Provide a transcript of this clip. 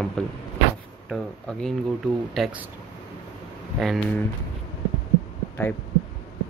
After again go to text and type.